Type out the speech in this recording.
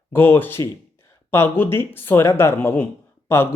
ഘോഷി. പകുതി സ്വരധർമ്മവും.